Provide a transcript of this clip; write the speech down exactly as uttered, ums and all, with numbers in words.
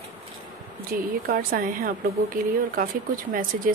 जी, ये कार्ड्स आए हैं आप लोगों के लिए और काफ़ी कुछ मैसेजेस।